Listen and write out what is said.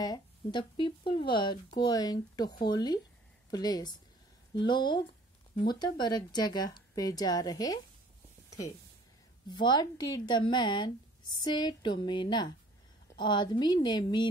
The people were going to holy place. लोग मुतबरक जगह पे जा रहे थे। What did the man say to Meena? आदमी ने।